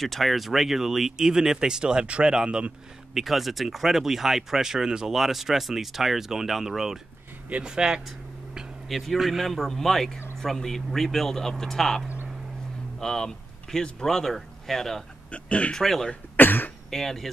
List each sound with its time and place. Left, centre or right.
0.0 s speech: centre
3.2 s speech: centre
8.8 s speech: centre
13.0 s speech: centre
15.3 s speech: left
15.8 s speech: centre
16.3 s speech: left
16.9 s speech: centre